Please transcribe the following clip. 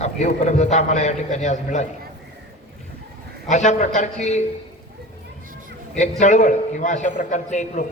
आपली उपलब्धता आम्हाला या ठिकाणी आज मिळाली. अशा प्रकारची एक चळवळ किंवा अशा प्रकारचे एक लोक.